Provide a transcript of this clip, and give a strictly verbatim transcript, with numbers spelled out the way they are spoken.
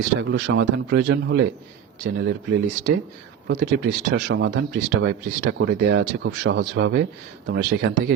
পৃষ্ঠাগুলোর সমাধান প্রয়োজন হলে চ্যানেলের প্লেলিস্টে প্রতিটি পৃষ্ঠার সমাধান পৃষ্ঠা বাই পৃষ্ঠা করে দেওয়া আছে খুব সহজভাবে, তোমরা সেখান থেকে।